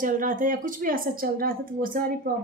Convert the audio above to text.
चल रहा था या कुछ भी ऐसा चल रहा था, तो वो सारी प्रॉब्लम।